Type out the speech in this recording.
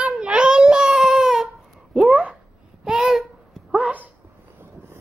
Yeah? What?